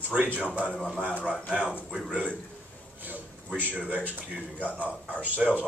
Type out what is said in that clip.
Three jump out in my mind right now that we really, we should have executed and gotten ourselves.